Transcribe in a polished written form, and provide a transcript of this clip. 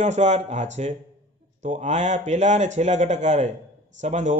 અનુસાર? હા, છે. તો અહીંયા પહેલા અને છેલ્લા ઘટક હારે સંબંધ હોવો.